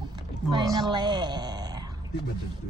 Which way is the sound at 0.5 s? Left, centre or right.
Centre.